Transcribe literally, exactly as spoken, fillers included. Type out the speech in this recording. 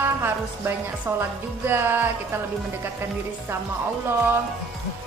Harus banyak sholat juga, kita lebih mendekatkan diri sama Allah.